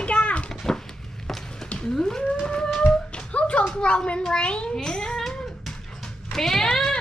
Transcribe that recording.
Guy. Ooh. Who took Roman Reigns? Pin. Pin.